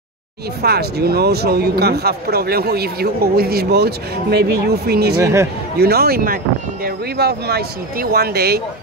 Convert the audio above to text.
Fast, you know, so you can have problem if you go with these boats. Maybe you finish in the river of my city one day.